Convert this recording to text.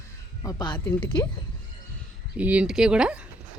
మా పాత ఇంటికి ఈ ఇంటికి కూడా.